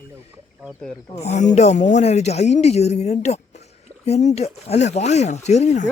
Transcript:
എന്റെ മോനെ, ഒരു ജൈന്റ് ചെറുമീൻ. എന്റെ അല്ല, വാഴയാണോ ചെറുമീനാണോ?